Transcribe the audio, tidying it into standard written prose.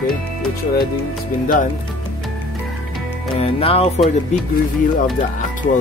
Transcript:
Okay, which already it's been done. And now for the big reveal of the actual